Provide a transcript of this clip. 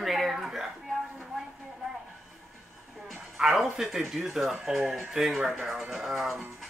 They didn't. Yeah. 3 hours in the morning, 3 at night. I don't think they do the whole thing right now. The